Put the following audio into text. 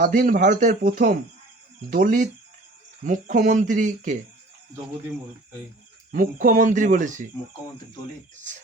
স্বাধীন ভারতের প্রথম দলিত মুখ্যমন্ত্রী কে? দ্রৌপদী মুর্মু। এই মুখ্যমন্ত্রী বলেছি। মুখ্যমন্ত্রী দলিত।